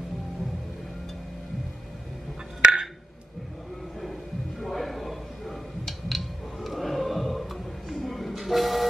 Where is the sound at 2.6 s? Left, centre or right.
Right.